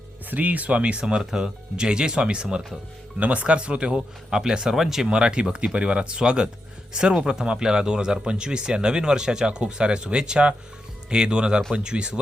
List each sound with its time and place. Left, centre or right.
0.3 s speech: right; by 5.0 s centre
5.0 s speech: centre